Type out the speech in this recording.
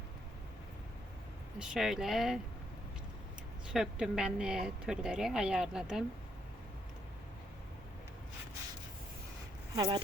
Şöyle söktüm ben, tülleri ayarladım. Hava.